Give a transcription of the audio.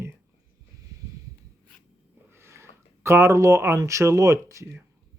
Карло Анчелотті.